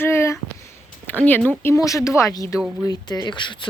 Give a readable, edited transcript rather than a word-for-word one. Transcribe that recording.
Ні, ну і може два відео вийти, якщо це.